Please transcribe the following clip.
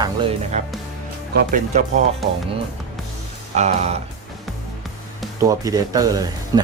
งเลยนะครับ ก็เป็นเจ้าพ่อของ ตัว Predator เลยนะ